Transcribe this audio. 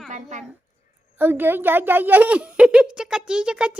ปันปัน เออเยอะเยอะเยอะเยอะจักรจีจักรจ